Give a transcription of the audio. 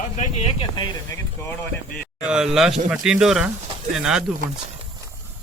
લાસ્ટમાં ટિંડોરા એને આદુ પણ છે.